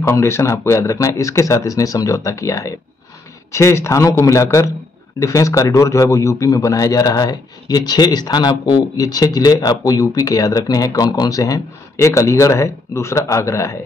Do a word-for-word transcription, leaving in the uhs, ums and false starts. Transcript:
Foundation आपको याद रखना है, इसके साथ इसने समझौता किया है। छह स्थानों को मिलाकर डिफेंस कॉरिडोर जो है वो यूपी में बनाया जा रहा है। ये छह स्थान आपको, ये छह जिले आपको यूपी के याद रखने हैं। कौन कौन से हैं? एक अलीगढ़ है, दूसरा आगरा है।